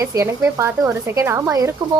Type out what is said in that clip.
எனக்குமே பார்த்து ஒரு செகண்ட் ஆமா இருக்குமோ.